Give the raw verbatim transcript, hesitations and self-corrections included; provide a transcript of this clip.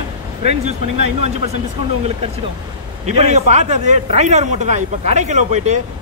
Friends use பண்ணீங்கன்னா இன்னும் அஞ்சு பர்சன்ட் டிஸ்கவுண்ட் உங்களுக்கு கிடைச்சிடும். இப்போ நீங்க பார்த்தது ட்ரைலர் மட்டும் தான். இப்போ கடைக்குள்ள போயிட்டு.